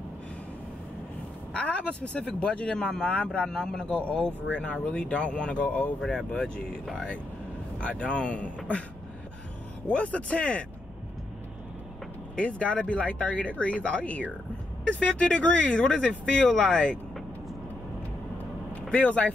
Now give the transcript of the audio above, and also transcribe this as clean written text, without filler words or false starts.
I have a specific budget in my mind, but I know I'm going to go over it, and I really don't want to go over that budget. Like, I don't. What's the temp? It's got to be like 30 degrees out here. It's 50 degrees. What does it feel like? Feels like